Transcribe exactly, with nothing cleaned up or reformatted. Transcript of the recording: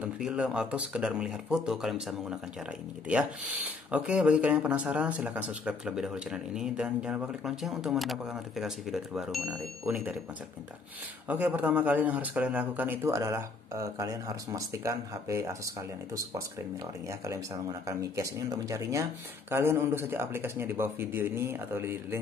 Film atau sekedar melihat foto, kalian bisa menggunakan cara ini gitu ya. Oke, bagi kalian yang penasaran, silahkan subscribe terlebih dahulu channel ini dan jangan lupa klik lonceng untuk mendapatkan notifikasi video terbaru menarik unik dari Ponsel Pintar. Oke, pertama kali yang harus kalian lakukan itu adalah eh, kalian harus memastikan H P Asus kalian itu support screen mirroring ya. Kalian bisa menggunakan Mi Cast ini untuk mencarinya. Kalian unduh saja aplikasinya di bawah video ini atau di link.